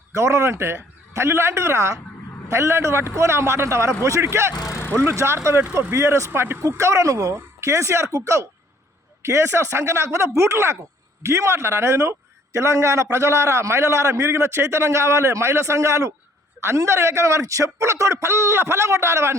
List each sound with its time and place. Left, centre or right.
0.1 s a man's voice: right